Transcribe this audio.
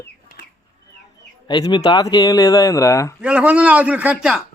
అయితే మీ తాతకి ఏం లేదా ఏంద్రా? వీళ్ళకుంది నా అవతల కట్ట.